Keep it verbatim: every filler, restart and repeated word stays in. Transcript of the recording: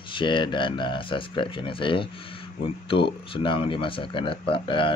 Share dan uh, subscribe channel saya untuk senang di masa akan dapat. Uh,